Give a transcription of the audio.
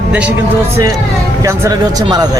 দেশে কিন্তু হচ্ছে ক্যান্সার রোগী হচ্ছে মারা যায়।